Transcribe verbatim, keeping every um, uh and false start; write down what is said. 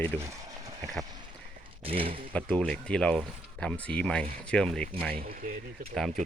ดูนะครับ อันนี้ประตูเหล็กที่เราทำสีใหม่ เชื่อมเหล็กใหม่ ตามจุด